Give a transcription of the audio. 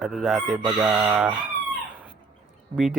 Ano natin, mga.